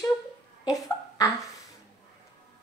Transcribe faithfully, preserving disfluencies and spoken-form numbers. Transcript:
שוב, איפה אף?